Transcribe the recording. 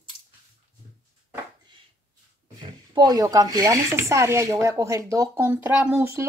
Pollo, cantidad necesaria. Yo voy a coger dos contramuslos.